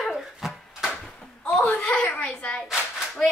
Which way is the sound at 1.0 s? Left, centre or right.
Centre.